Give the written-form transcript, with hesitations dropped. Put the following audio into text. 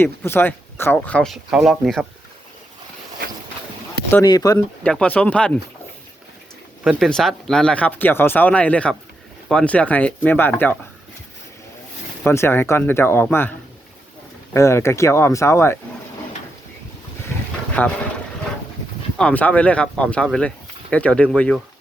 ผู้ซอย เขาล็อกนี่ครับ ตัวนี้เพิ่นอยากผสมพันธุ์ เพิ่นเป็นสัตว์นั่นแหละครับ เกี่ยวเข้าเสาในเลยครับ ปอนเชือกให้แม่บ้านเจ้า ปอนเชือกให้ก่อน เดี๋ยวเจ้าออกมา เออ แล้วก็เกี่ยวอ้อมเสาไว้ ครับ อ้อมเสาไปเลยครับ อ้อมเสาไปเลย เดี๋ยวเจ้าดึงบ่อยู่